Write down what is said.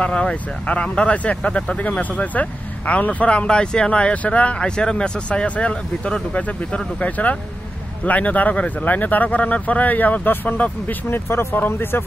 তারাও আইছে। আর আমরা আইছে 1টা 1:30টার দিকে মেসেজ আইছে। আনার পরে আমরা আইছি, এখন আইসেরা মেসেজ চাই আছে, ভিতরে ঢুকাইছে, ভিতরে ঢুকাইছেরা লাইনে দাঁড়া করেছে। লাইনে দাঁড়া করানোর পরে আবার 10, 15, 20 মিনিট পরে ফর্ম দিছে।